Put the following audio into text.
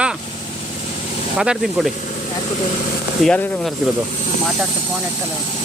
ಹಾಂ, ಮಾತಾಡ್ತೀನಿ ಕೊಡಿ. ಈಗ ಯಾರ ಜೊತೆ ಮಾತಾಡ್ತಿರೋದು? ಮಾತಾಡ್ತಾ ಫೋನ್ ಎತ್ತಲ್ಲ.